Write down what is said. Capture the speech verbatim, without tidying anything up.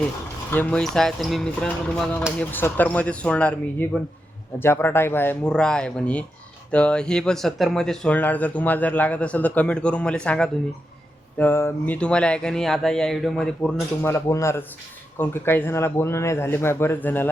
हे म्हैस आहे, तर मी मित्रांनो तुम्हाला सांगू, हे सत्तरमध्येच सोडणार मी. हे पण जाफरा टाईप आहे, मुर्रा आहे पण हे, तर हे पण सत्तरमध्ये सोडणार. जर तुम्हाला जर लागत असेल तर कमेंट करून मला सांगा तुम्ही. तर मी तुम्हाला आहे का नाही आता या व्हिडिओमध्ये पूर्ण तुम्हाला बोलणारच, काऊन की काही जणाला बोलणं नाही झाले माझ्या बरेच जणाला.